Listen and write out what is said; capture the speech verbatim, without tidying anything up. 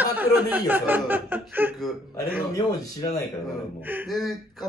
マクロでいいよ、それ。うん、低く。あれの名字知らないから、誰も。で、